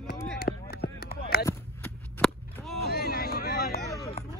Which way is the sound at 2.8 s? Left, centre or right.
Left.